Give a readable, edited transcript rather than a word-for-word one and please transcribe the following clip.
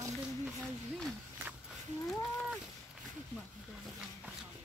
Bumblebee has wings.